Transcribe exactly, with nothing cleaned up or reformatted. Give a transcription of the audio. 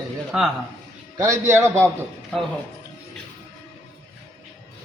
હા હા. કરાવી દે હેડો ભાવ તો. હા હા.